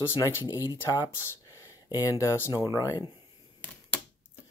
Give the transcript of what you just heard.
So this is 1980 Topps, and it's Nolan Ryan.